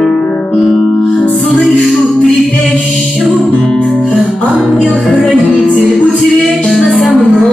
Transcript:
Слышу, трепещут, ангел-хранитель, будь вечно со мной.